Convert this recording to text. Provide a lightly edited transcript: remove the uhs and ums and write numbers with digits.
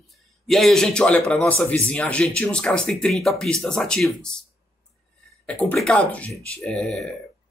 E aí a gente olha para a nossa vizinha Argentina, os caras têm 30 pistas ativas. É complicado, gente.